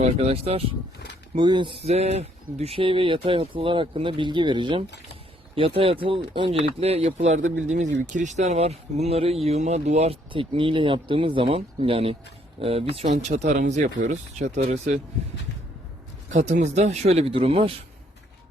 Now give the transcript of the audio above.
Arkadaşlar. Bugün size düşey ve yatay hatıllar hakkında bilgi vereceğim. Yatay hatıl öncelikle yapılarda bildiğimiz gibi kirişler var. Bunları yığma duvar tekniğiyle yaptığımız zaman, yani biz şu an çatı aramızı yapıyoruz. Çatı arası katımızda şöyle bir durum var.